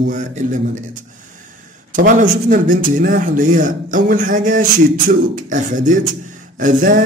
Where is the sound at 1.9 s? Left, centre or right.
Right.